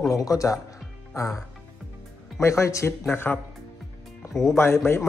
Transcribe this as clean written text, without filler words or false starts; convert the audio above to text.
หลงก็จะ ไม่ค่อยชิดนะครับ หูใบไม่